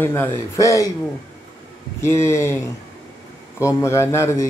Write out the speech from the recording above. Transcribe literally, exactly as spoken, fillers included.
De Facebook, quieren como ganar.